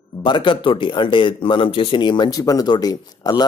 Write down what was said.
బరకత్ తోటి, అంటే మనం చేసిన ఈ మంచి పనితోటి అల్లాహ్.